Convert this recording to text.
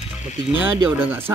Sepertinya dia udah nggak